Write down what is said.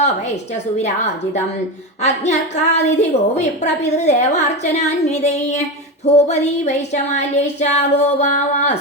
വൈശ്ച സുവിരാജിതം. അഗ്ന്യർക്കാതിഥി ഗോവിപ്രപിതൃദേവാർച്ചനാന്വിതൈ ധൂപദീപൈശ്ച മാല്യൈശ്ച ഗോപാവാ.